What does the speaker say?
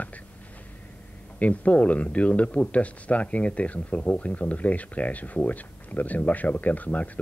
In Polen duren de proteststakingen tegen verhoging van de vleesprijzen voort. Dat is in Warschau bekendgemaakt.